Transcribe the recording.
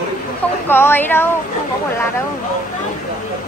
Không có ấy đâu, không có của là đâu.